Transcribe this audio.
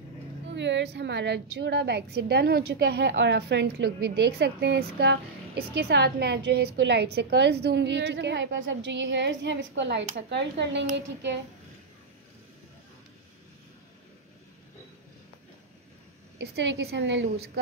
तो व्यूअर्स, हमारा जूड़ा बैक से डन हो चुका है और आप फ्रंट लुक भी देख सकते हैं इसका। इसके साथ मैं जो है इसको लाइट से कर्ल्स दूंगी, ठीक है। हमारे पास अब जो ये हेयर्स हैं हम इसको लाइट सा कर्ल कर लेंगे, ठीक है। इस तरीके से हमने लूज़।